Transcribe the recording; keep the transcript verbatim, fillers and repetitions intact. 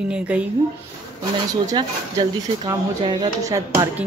गई हूँ और मैंने सोचा जल्दी से काम हो जाएगा तो शायद पार्किंग।